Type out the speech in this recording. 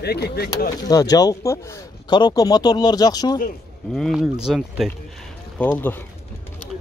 Жабыкпы? Коробка, моторлор жакшыбы? Зыңк дейт. Болду.